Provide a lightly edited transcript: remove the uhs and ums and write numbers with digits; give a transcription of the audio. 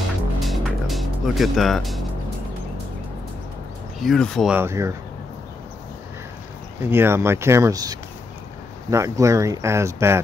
Yeah, look at that. Beautiful out here. And yeah, my camera's not glaring as bad.